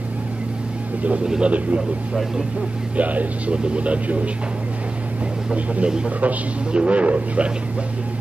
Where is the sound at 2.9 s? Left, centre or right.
Right.